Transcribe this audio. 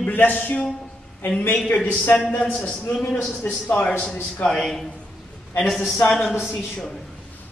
Bless you and make your descendants as numerous as the stars in the sky and as the sand on the seashore.